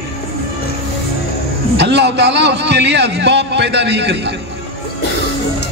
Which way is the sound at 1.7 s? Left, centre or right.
Right.